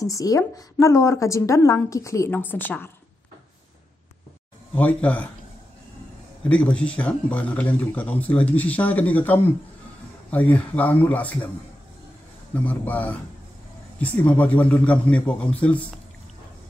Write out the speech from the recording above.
Syiem nalor ka jingdon lang ki khlieh nongsynshar. Hooid, ka dei kaba shisha ba na ka liang jong ka council ha jingshisha kane ka kam ai la angnud la slem. Namar ba ki syiem haba ki wan donkam hangne hapoh councils,